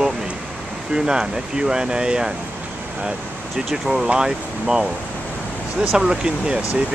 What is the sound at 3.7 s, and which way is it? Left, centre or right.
Speech, centre.